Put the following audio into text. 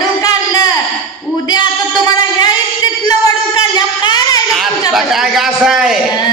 वडून काढलं. उद्या आता तुम्हाला ह्या इष्टीतनं वडून काढल्या काय राहिलं आता काय घास आहे?